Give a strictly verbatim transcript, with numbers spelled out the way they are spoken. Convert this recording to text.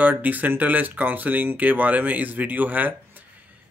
Decentralised counselling के बारे में इस वीडियो है।